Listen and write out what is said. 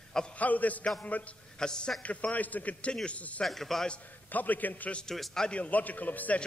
Of how this government has sacrificed and continues to sacrifice public interest to its ideological obsession.